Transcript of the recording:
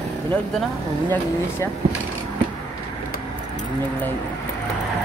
Tinuod ito na, bunyag iglesia. Bunyag lang.